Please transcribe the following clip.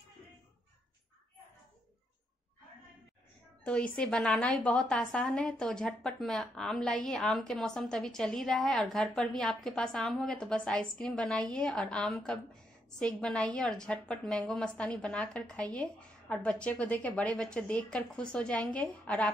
तो इसे बनाना भी बहुत आसान है। तो झटपट में आम लाइए, आम के मौसम तभी चल ही रहा है और घर पर भी आपके पास आम हो गया तो बस आइसक्रीम बनाइए और आम का सेक बनाइए और झटपट मैंगो मस्तानी बनाकर खाइए। और बच्चे को देखे, बड़े बच्चे देखकर खुश हो जाएंगे और आप।